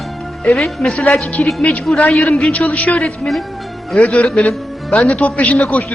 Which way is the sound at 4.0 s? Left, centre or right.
Left.